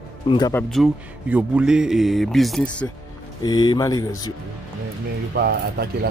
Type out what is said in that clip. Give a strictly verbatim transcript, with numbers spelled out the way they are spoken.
M kapab di w yo boule e biznis e malerèz yo. Men yo pa atake.